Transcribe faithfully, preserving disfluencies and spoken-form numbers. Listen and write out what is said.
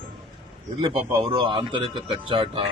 ಇರ್ಲಿ ಪಾಪ, ಅವರು ಆಂತರಿಕ ಕಚ್ಚಾಟ.